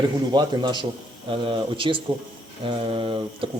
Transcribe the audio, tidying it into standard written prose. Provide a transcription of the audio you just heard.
Регулювати нашу очистку в таку.